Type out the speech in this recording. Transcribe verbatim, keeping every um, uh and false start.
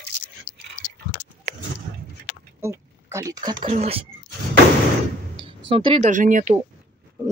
Калитка открылась. Снутри даже нету.